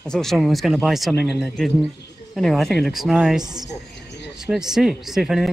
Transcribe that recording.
I thought someone was going to buy something and they didn't. Anyway, I think it looks nice. So let's see if anything.